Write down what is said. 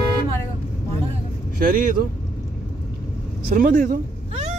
नहीं मारेगा, मारना। शहरी है तो सलमा दे दो।